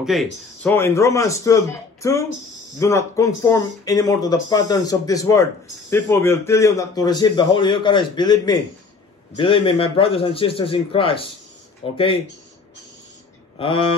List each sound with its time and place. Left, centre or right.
0.0 s speech: centre
13.6 s speech: centre